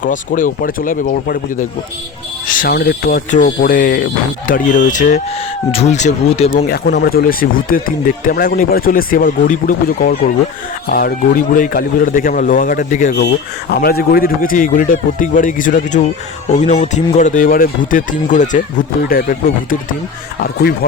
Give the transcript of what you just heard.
Cross করে ওপারে চলে যাবে, ওপারে পুজো দেখবো। সামনে দেখতে পাচ্ছ ওপরে ভূত দাঁড়িয়ে রয়েছে, ঝুলছে ভূত। এবং এখন আমরা চলে এসেছি ভূতের থিম দেখতে। আমরা এখন এবারে চলে এসেছি, এবার গৌরীপুরে পুজো কভার করবো। আর গৌরীপুরে এই কালী পুজোটা দেখে আমরা লোহাঘাটের দিকে এগোবো। আমরা যে গলিতে ঢুকেছি এই গলিটায় প্রত্যেকবারই কিছু না কিছু অভিনব থিম করে, তো এবারে ভূতের থিম করেছে, ভূতপুরি টাইপের, পুরো ভূতের থিম। আর খুবই ভয়।